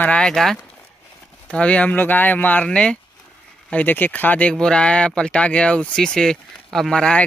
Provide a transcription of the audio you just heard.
मराएगा। तो अभी हम लोग आए मारने। अभी देखिए खाद एक बोरा आया, पलटा गया, उसी से अब मराएगा।